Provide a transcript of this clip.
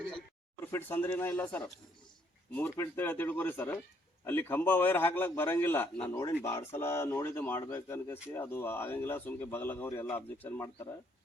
3 feet ಸಂದ್ರಿನ ಇಲ್ಲ sir, 3 feet ತಿಳ್ಕೊರಿ sir. ಅಲ್ಲಿ ಕಂಬ ವೈರ್ ಹಾಕ್ಲಕ್ ಬರಂಗಿಲ್ಲ. ನಾನು ನೋಡಿನ, ಭಾಳ ಸಲ ನೋಡಿದ್ದು ಮಾಡ್ಬೇಕು ಅನ್ಕಸಿ ಅದು ಆಗಂಗಿಲ್ಲ. ಸುಮ್ಕೆ ಬಗಲಾಗ ಅವ್ರು ಎಲ್ಲ ಅಬ್ಜೆಕ್ಷನ್ ಮಾಡ್ತಾರೆ.